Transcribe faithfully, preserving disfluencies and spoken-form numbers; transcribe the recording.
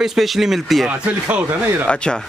Specially मिलती है। हाँ, इसमें लिखा होता है ना ये रहा। अच्छा।